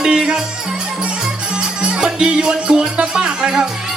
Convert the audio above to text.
ดีครับ มันยียวนกวนมากๆเลยครับ